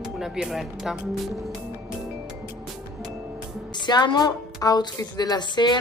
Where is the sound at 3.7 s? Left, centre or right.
Centre.